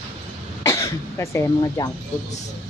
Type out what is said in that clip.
Kasi mga junk foods.